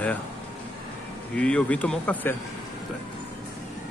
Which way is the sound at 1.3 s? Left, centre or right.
Centre.